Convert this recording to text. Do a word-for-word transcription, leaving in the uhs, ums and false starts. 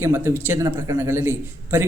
ಮತ್ತು ವಿಚ್ಛೇದನ ಪ್ರಕರಣಗಳಲ್ಲಿ ಪರಿ.